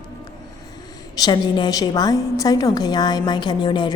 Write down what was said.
ရှမ်းပြည်နယ်ရှေ့ပိုင်းကျိုင်းတုံခရိုင်မိုင်းခမ်းမြို့နယ်။